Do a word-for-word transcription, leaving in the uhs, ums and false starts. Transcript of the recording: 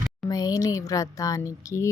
Main ఈ వ్రతానికి.